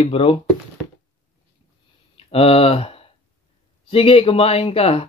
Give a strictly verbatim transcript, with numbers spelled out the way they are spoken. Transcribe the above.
Libro. Uh, sige, kumain ka.